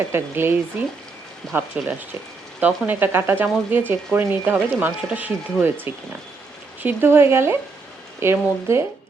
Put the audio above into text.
একটা গ্লেজি ভাব চলে আসছে। তখন একটা কাঁটা চামচ দিয়ে চেক করে নিতে হবে যে মাংসটা সিদ্ধ হয়েছে কিনা। সিদ্ধ হয়ে গেলে এর মধ্যে